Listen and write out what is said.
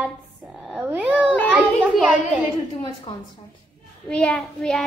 We'll I think we added a little too much cornstarch. We